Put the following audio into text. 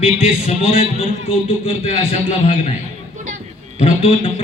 मी ते समोर आहेत म्हणून कौतुक करतोय अशातला भाग नाही, परंतु नम्र.